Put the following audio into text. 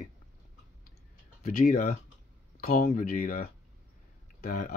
Vegeta, Kong Vegeta, that